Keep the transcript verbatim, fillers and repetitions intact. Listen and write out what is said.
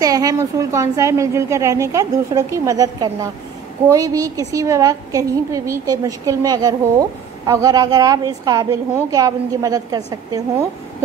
अहम उसूल कौन सा है मिलजुल कर रहने का? दूसरों की मदद करना। कोई भी किसी भी वक्त कहीं पे भी कोई मुश्किल में अगर हो, अगर अगर आप इस काबिल हों कि आप उनकी मदद कर सकते हो। तो।